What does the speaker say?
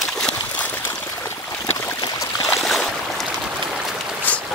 (no speech)